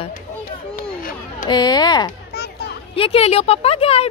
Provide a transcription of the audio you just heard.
É. E aquele ali é o papagaio.